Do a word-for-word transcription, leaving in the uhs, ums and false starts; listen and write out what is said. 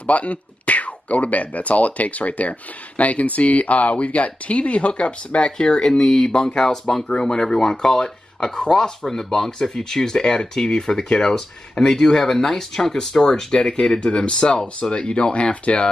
The button, pew, go to bed. That's all it takes right there. Now you can see uh, we've got T V hookups back here in the bunkhouse, bunk room, whatever you want to call it, across from the bunks if you choose to add a T V for the kiddos. And they do have a nice chunk of storage dedicated to themselves so that you don't have to